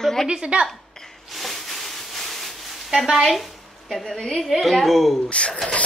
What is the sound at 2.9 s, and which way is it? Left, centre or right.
Speech, centre.